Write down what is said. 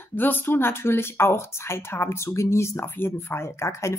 Wirst du natürlich auch Zeit haben zu genießen, auf jeden Fall, gar keine